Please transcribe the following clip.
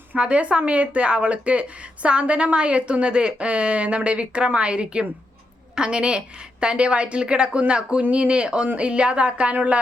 അതേ സമയത്ത് അവൾക്ക് സാന്ത്വനമായി എത്തുന്നത് നമ്മുടെ വിക്രമായിരിക്കും. അങ്ങനെ തന്റെ വയറ്റിൽ കിടക്കുന്ന കുഞ്ഞിനെ ഇല്ലാതാക്കാനുള്ള